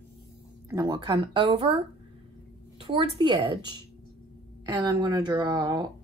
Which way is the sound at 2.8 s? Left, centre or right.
Right.